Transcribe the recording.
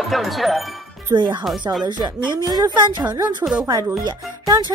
正确。最好笑的是，明明是范丞丞出的坏主意，让陈。